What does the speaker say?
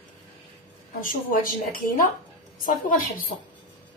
غنشوفوا هاد جمعت لينا صافي وغنحبسو.